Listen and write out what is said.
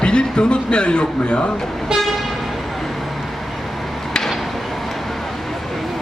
Bilip de unutmayan yok mu ya?